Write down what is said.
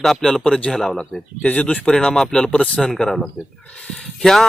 आपल्याला परत झेलावं लागते, त्याचे दुष्परिणाम आपल्याला परत सहन करावे लागतात. ह्या.